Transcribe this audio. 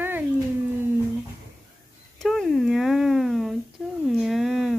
Nininho. Tu não, tu não.